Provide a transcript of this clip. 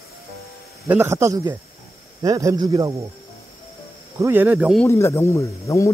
맨날 갖다 주게. 예? 뱀죽이라고. 그리고 얘네 명물입니다. 명물.